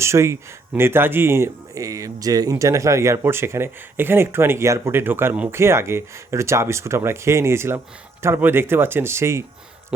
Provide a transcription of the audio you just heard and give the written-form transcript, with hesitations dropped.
অবশ্যই নেতাজি যে international airport, সেখানে। এখানে একটুখানি এয়ারপোর্টে ঢোকার মুখে আগে একটু চা বিস্কুট আমরা খেয়ে নিয়েছিলাম। তারপরে দেখতে পাচ্ছেন সেই।